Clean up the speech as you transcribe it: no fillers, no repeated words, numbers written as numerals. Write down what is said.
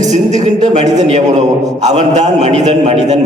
சிந்துகின்ற மனிதன் எவனோ அவன்தான் மனிதன், மனிதன்.